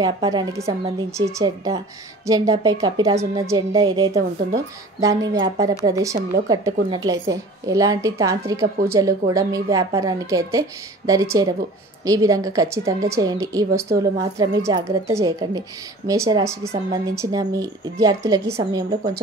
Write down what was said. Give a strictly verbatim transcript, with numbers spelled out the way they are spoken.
వ్యాపారానికి సంబంధించి చెడ్డ జెండాపై కపిరాజు ఉన్న జెండా ఏదైతే ఉంటుందో దాన్ని వ్యాపార ప్రదేశంలో కట్టుకున్నట్లయితే ఎలాంటి తాంత్రిక పూజలు కూడా మీ వ్యాపారానికి అయితే దరిచేరవు. ఈ విధంగా ఖచ్చితంగా చేయండి. ఈ వస్తువులు మాత్రమే జాగ్రత్త చేయకండి. మేషరాశికి సంబంధించిన మీ విద్యార్థులకి సమయంలో కొంచెం.